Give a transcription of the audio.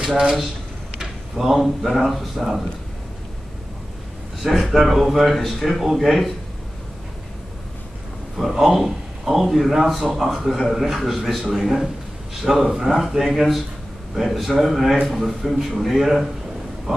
Secretaris van de Raad van State, zegt daarover in Schipholgate: voor al die raadselachtige rechterswisselingen stellen vraagtekens bij de zuiverheid van het functioneren van